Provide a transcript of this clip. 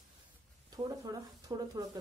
थोड़ा थोड़ा थोड़ा थोड़ा।